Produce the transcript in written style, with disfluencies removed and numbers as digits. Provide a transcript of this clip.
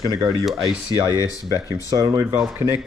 Going to go to your ACIS vacuum solenoid valve connector.